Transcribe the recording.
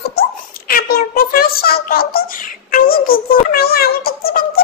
आप लोगों के साथ शेयर कर दी। और ये देखिए हमारी आलू टिक्की बनके।